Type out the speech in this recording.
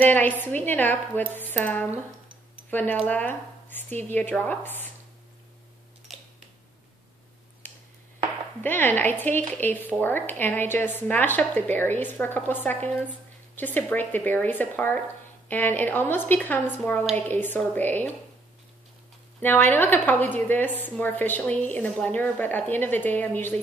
Then I sweeten it up with some vanilla stevia drops. Then I take a fork and I just mash up the berries for a couple seconds just to break the berries apart, and it almost becomes more like a sorbet. Now I know I could probably do this more efficiently in the blender, but at the end of the day I'm usually